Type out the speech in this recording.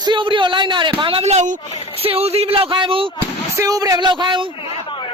စစ်ဥပဒေကိုလိုက်နာတယ်ဘာမှမလုပ်ဘူး။စစ်ဦးစီးမလုပ်ခိုင်းဘူး။စစ်ဥပဒေမလုပ်ခိုင်းဘူး။